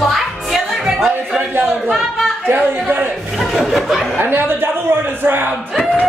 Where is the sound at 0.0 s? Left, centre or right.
Centre.